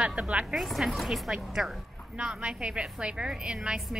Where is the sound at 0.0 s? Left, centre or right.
Right.